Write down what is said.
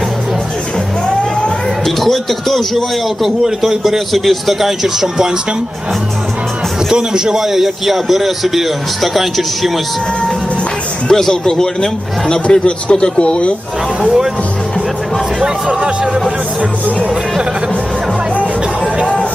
Підходьте, хто вживає алкоголь, той бере собі стаканчик з шампанським. Хто не вживає, як я, бере собі стаканчик з чимось безалкогольним, наприклад, з Кока-Колою. Спонсор нашої революції.